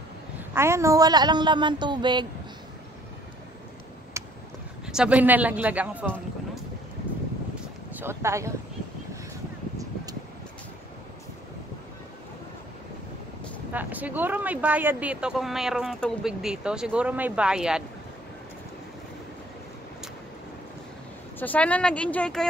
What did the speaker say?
Ayan o, wala lang laman tubig. Sabay nalaglag ang phone ko, no? Suot tayo. Siguro may bayad dito kung mayroong tubig dito. Siguro may bayad. So sana nag-enjoy kayo.